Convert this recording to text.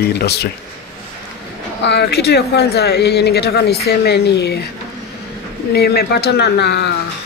Industry? Kitu ya kwanza yenye ningetaka niseme ni nimepatana na